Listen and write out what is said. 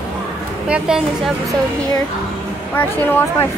We have to end this episode here. We're actually gonna watch my